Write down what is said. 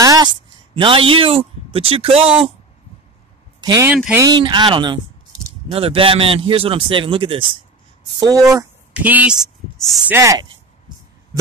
Last? Not you, but you're cool. Pan, Pain, I don't know. Another Batman. Here's what I'm saving. Look at this. 4-piece set.